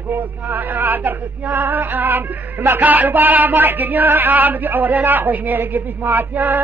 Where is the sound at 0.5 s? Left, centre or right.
Right.